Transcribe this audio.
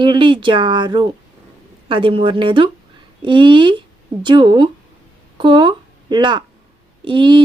ಇಳಿಜಾರು. 13ನೇದು ಈಜು ಕೊಳ.